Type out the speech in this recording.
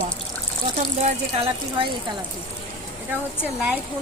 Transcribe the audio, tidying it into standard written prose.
প্রথম দেওয়ার যে কালারটি হয় এই কালারটি, এটা হচ্ছে লাইট।